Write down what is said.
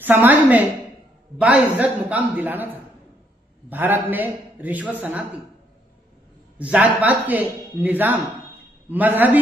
समाज में बाइज्जत मुकाम दिलाना था। भारत में रिश्वत सना थी, जात पात के निजाम, मजहबी।